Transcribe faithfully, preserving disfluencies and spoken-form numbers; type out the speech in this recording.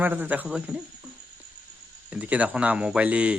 ক্যামেরাতে দেখো তো এখানে, এদিকে দেখো না মোবাইলে।